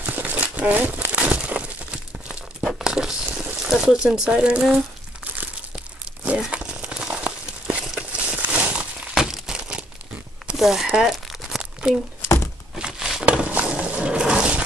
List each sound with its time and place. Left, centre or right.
0.0 s crumpling: right; by 3.2 s centre
3.6 s speech: centre
6.2 s crumpling: centre
9.1 s crumpling: centre
10.6 s crumpling: centre
12.7 s a sound: centre